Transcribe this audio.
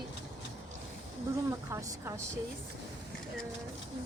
Durumla karşı karşıyayız.